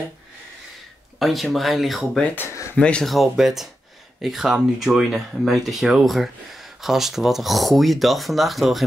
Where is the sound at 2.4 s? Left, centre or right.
Left.